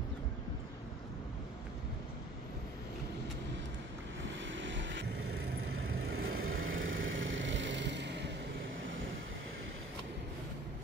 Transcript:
(no speech)